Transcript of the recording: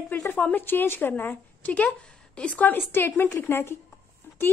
Filter form में change करना है, ठीक है। तो इसको हम स्टेटमेंट लिखना है कि।